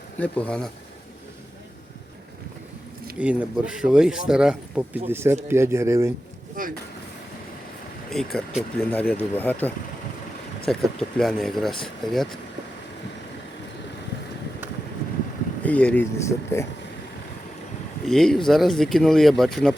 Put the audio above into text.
Непогано. І на борщовий стара по 55 гривень. І картоплі на ряду багато. Це картопляний якраз ряд. І є різні сорти. Її зараз викинули, я бачу, на